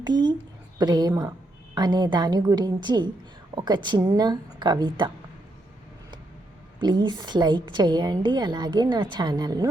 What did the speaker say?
ప్రేమ అనే దాని గురించి ఒక చిన్న కవిత. ప్లీజ్ లైక్ చేయండి, అలాగే నా ఛానల్ను.